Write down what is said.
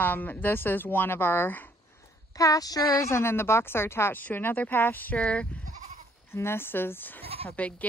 This is one of our pastures, and then the bucks are attached to another pasture. And this is a big gate.